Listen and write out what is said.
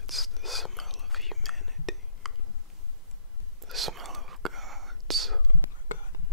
It's the smell of humanity. The smell of God's forgotten.